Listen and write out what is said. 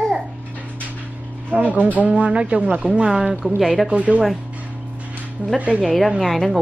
Cũng nói chung là cũng vậy đó cô chú ơi. Nít đã vậy đó, ngày nó ngủ.